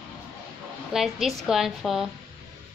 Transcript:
Like this one for.